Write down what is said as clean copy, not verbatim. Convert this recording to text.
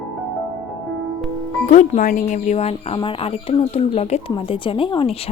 Good morning everyone, আমার আরেকটা নতুন ব্লগে তোমাদের জানাই অনেক।